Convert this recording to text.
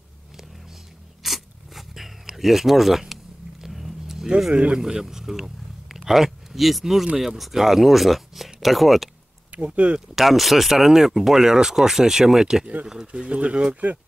Есть можно? Есть нужно, я бы сказал. А? Есть нужно, я бы сказал. А, нужно. Так вот, Ух ты. Там с той стороны более роскошные, чем эти. Я тебе про что и говорю. Это же вообще.